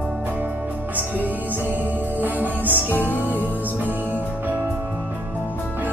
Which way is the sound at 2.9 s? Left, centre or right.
Left.